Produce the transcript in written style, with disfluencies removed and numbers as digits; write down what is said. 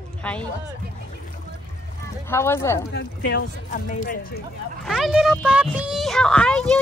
Hi. How was it? Feels amazing. Hi, little puppy. How are you?